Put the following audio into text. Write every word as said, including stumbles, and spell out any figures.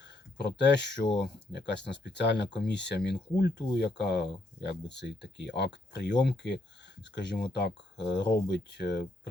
Про те, що якась там спеціальна комісія Мінкульту, яка якби цей такий акт прийомки, скажімо так, е, робить. е,